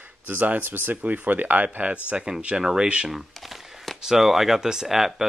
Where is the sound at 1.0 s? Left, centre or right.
Right; by 2.9 s centre.